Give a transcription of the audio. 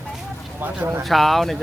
ช่วงเช้าเนี่ย